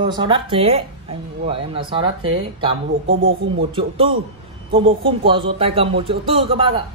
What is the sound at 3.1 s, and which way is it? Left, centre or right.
Speech, right.